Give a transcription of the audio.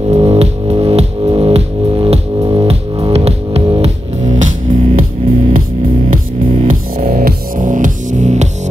(no speech)